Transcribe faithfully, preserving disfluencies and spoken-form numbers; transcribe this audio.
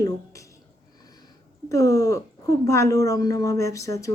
লক্ষ্মী। তো খুব ভালো রমরমা ব্যবসা।